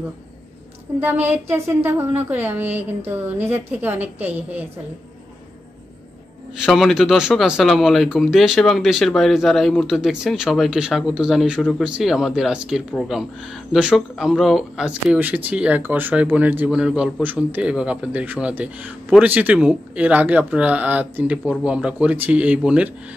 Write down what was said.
কিন্তু আমি এটা চিন্তা ভাবনা করে আমি কিন্তু নিজের থেকে অনেকটাই হয়ে চলি। সম্মানিত দর্শক, আসসালামু আলাইকুম। দেশ এবং দেশের বাইরে যারা এই মুহূর্তে দেখছেন সবাইকে স্বাগত জানিয়ে শুরু করছি আমাদের আজকের প্রোগ্রাম। দর্শক, আমরা আজকে এসেছি এক অসহায় বোনের জীবনের গল্প শুনতে এবং আপনাদের শোনাতে। পরিচিত মুখ, এর আগে আপনারা তিনটে পর্ব আমরা করেছি এই বোনের।